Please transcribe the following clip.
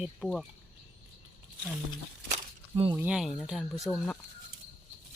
ห็ดปวก อัน หมู่ใหญ่เนาะท่านผู้ชมเนาะ